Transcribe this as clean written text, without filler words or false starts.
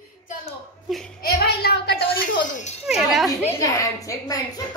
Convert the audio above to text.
चलो ए भाई लाओ कटोरी धो दूं। मेरा हैंडशेक।